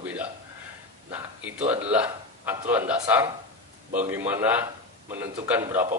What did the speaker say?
Berbeda. Nah, itu adalah aturan dasar bagaimana menentukan berapa.